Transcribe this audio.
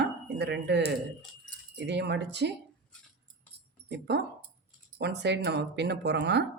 இந்த ரெண்டு இதையும் மடித்து இப்போ ஒன் சைடு நம்ம பின்ன போகிறோங்க.